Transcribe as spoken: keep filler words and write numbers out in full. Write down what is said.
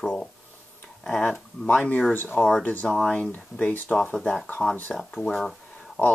And my mirrors are designed based off of that concept, where all